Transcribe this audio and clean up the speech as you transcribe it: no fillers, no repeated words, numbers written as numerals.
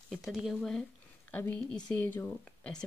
इतना दिया हुआ है। अभी इसे जो ऐसे।